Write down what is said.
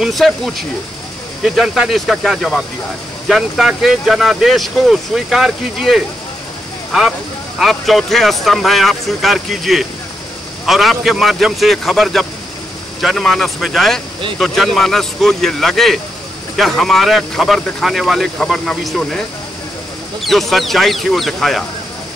उनसे पूछिए कि जनता ने इसका क्या जवाब दिया है। जनता के जनादेश को स्वीकार कीजिए। आप चौथे स्तंभ हैं, आप स्वीकार कीजिए। और आपके माध्यम से ये खबर जब जनमानस में जाए तो जनमानस को ये लगे कि हमारा खबर दिखाने वाले खबर नवीसों ने जो सच्चाई थी वो दिखाया।